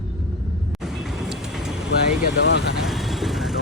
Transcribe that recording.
ભાઈ આવી ગયા દવાખાને.